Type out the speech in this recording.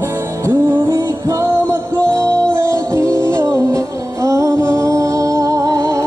তুমি ক্ষমা করে দিও আমায়।